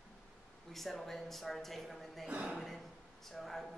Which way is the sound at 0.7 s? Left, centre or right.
Centre.